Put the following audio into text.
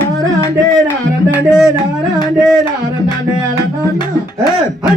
நாராண்டே நாரண்டே நாராண்டே நாரண்டே.